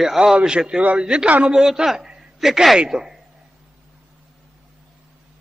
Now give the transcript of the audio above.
આવા વિશે, તેવા વિશે, જેટલા અનુભવો થાય તે કહે તો.